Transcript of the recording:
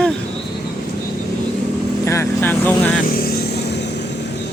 จ้า ทางเข้างาน